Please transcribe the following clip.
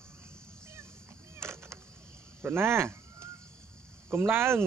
រណាកុំឡើង។